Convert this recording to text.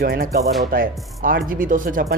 जो है ना कवर होता है। 8 GB 256।